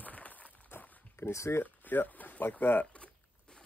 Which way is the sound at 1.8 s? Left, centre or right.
Left.